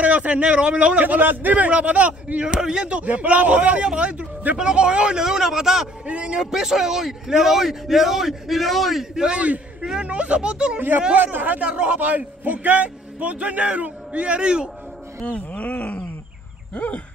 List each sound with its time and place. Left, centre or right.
0.0 s a man's voice: right
2.4 s a man's voice: centre
6.0 s a man's voice: centre
9.1 s a man's voice: centre
11.1 s a man's voice: right; by 14.7 s centre
15.2 s a sound: left